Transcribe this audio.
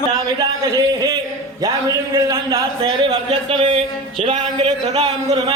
శివాంగిరి ప్రదాం గురు.